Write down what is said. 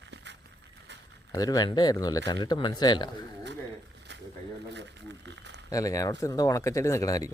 അതൊരു വെണ്ടയായിരുന്നല്ലേ, കണ്ടിട്ട് മനസ്സിലായില്ല. അല്ല, ഞാനവിടുത്തെ എന്തോ ഉണക്കച്ചെടി നിൽക്കണമായിരിക്കും.